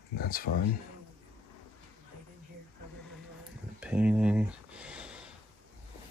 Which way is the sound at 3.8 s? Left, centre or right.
Centre.